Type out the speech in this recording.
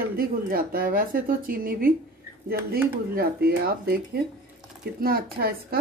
जल्दी घुल जाता है। वैसे तो चीनी भी जल्दी घुल जाती है। आप देखिए कितना अच्छा इसका।